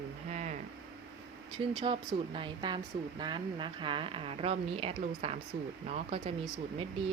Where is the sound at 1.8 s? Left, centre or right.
Centre.